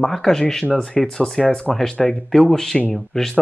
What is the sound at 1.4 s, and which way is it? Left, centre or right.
Speech, left.